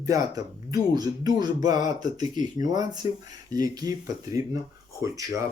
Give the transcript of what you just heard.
Ребята, дуже, дуже багато таких нюансів, які потрібно хоча б.